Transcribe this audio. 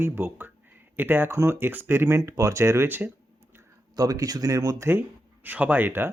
বুক। এটা এখনও এক্সপেরিমেন্ট পর্যায়ে রয়েছে, তবে কিছুদিনের মধ্যেই সবাই এটা।